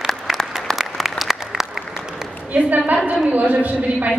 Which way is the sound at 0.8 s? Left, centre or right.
Centre.